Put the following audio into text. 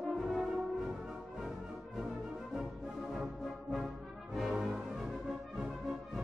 (no speech)